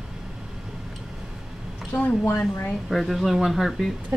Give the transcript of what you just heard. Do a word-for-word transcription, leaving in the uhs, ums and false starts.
There's only one, right? Right, there's only one heartbeat.